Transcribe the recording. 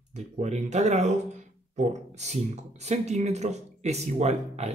De 40 grados por 5 centímetros es igual a